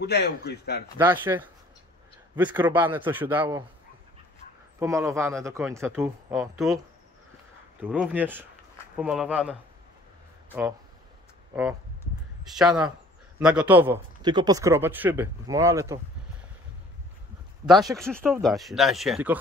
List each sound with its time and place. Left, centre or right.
0.0 s speech: left
0.9 s a man's voice: centre
4.7 s a man's voice: centre
7.8 s a man's voice: centre
12.0 s a sound: centre
13.4 s a man's voice: centre
17.6 s speech: centre